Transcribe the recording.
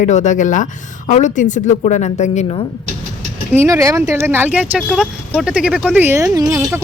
ಹೋದಾಗೆಲ್ಲ ಅವಳು ತಿನ್ಸಿದ್ಲು ಕೂಡ ನನ್ನ ತಂಗಿನೂ. ನೀನು ರೇವಂತ್ ಹೇಳ್ದಾಗ ನಾಲ್ಗೆ ಹಚ್ಚಕ್ಕವ ಫೋಟೋ ತೆಗಿಬೇಕು ಅಂದ್ರೆ ಏನು ಹಿಂಗೆ.